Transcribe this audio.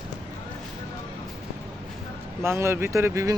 বাংলার ভিতরে বিভিন্ন।